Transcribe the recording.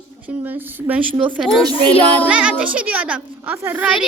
Şimdi ben şimdi o Ferrari. Of ya. Lan ateş ediyor adam. Aa, Ferrari.